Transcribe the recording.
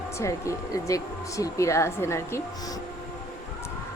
আর কি, যে শিল্পীরা আছেন আর কি।